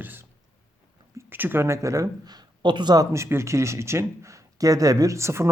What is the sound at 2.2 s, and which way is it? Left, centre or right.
Speech, right.